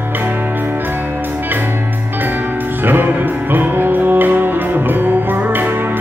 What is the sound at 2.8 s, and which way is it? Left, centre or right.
Music, right.